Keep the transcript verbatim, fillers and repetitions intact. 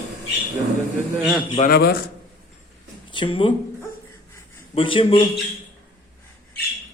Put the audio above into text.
Dön dön dön dön. Heh, bana bak. Kim bu? Bu kim bu?